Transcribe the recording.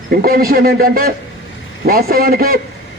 ఇంకో విషయం ఏంటంటే వాస్తవానికి